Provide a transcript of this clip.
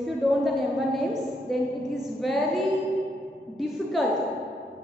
If you don't the number names, then it is very difficult.